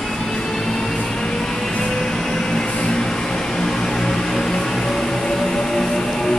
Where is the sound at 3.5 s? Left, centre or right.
Centre.